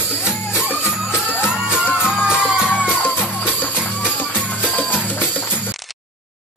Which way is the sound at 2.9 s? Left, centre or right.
Left.